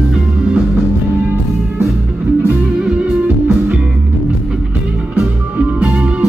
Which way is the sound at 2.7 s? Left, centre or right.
Centre.